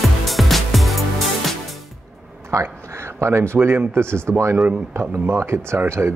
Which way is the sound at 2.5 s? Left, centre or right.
Right.